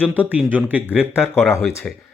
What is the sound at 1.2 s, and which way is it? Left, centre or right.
Speech, centre.